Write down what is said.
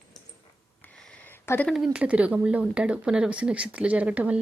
11వ ఇంట్లో తిరోగమంలో ఉంటాడు. పునర్వసు నక్షత్రంలో జరగటం వల్ల.